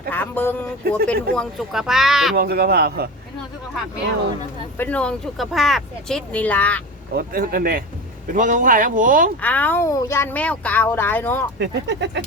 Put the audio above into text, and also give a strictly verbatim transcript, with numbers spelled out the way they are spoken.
ถามเบิงกลัวเป็นห่วงสุขภาพ เป็นห่วงสุขภาพเหรอ เป็นห่วงสุขภาพแมว เป็นห่วงสุขภาพชิดนี่ละ โอ้นั่นแน่เป็นห่วงสุขภาพครับผม เอาย่านแมวเก่าได้เนาะ